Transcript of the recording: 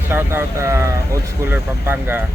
Shout out Old Schooler Pampanga.